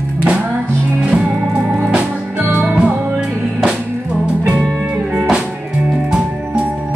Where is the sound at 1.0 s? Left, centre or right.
Centre.